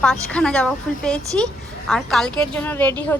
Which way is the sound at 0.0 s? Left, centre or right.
Centre.